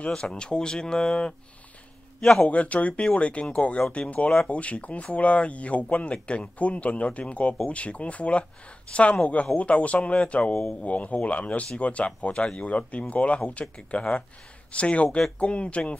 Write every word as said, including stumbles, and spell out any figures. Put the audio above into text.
咗神操先啦。一號嘅最標李敬國有掂過啦，保持功夫啦。二號軍力勁潘頓有掂過，保持功夫啦。三號嘅好鬥心呢，就黃浩南有試過閘，何澤堯有掂過啦，好積極嘅嚇。四號嘅公正。